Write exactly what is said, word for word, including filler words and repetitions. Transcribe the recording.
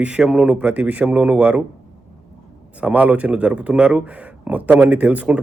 విషయంలోనూ ప్రతి విషయంలోనూ వారు సమాలోచనలు జరుపుతున్నారు. మొత్తం అన్ని తెలుసుకుంటున్నారు.